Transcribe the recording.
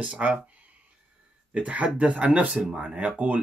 9 يتحدث عن نفس المعنى، يقول: